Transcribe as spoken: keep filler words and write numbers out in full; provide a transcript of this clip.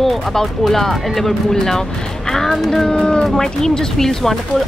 About Ola in Liverpool now, and uh, my team just feels wonderful.